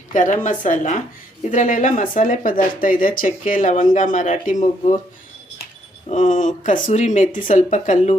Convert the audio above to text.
ಗರಂ ಮಸಾಲ. ಇದರಲ್ಲೆಲ್ಲ ಮಸಾಲೆ ಪದಾರ್ಥ ಇದೆ. ಚಕ್ಕೆ, ಲವಂಗ, ಮರಾಠಿ ಮೊಗ್ಗು, ಕಸೂರಿ ಮೇಥಿ, ಸ್ವಲ್ಪ ಕಲ್ಲು.